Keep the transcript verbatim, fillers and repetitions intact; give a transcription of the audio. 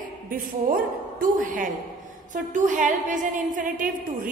Before to help. So to help is an infinitive, to